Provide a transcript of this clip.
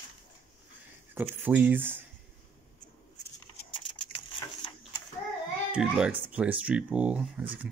He's got the fleas. Dude likes to play street ball, as you can